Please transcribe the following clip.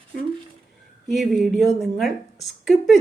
ഈ വീഡിയോ നിങ്ങൾ സ്കിപ്പ്